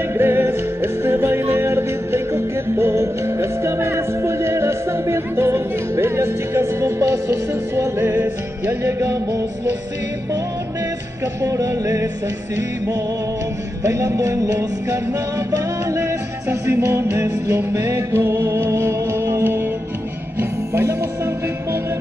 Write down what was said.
Este baile ardiente y coqueto, cascabeles, polleras al viento, bellas chicas con pasos sensuales, ya llegamos los Simones, caporales San Simón, bailando en los carnavales, San Simón es lo mejor. Bailamos al ritmo de